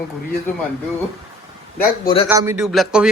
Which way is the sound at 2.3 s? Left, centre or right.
Centre.